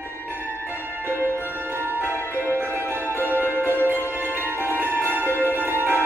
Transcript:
(no speech)